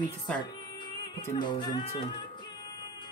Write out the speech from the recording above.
Need to start putting those in too.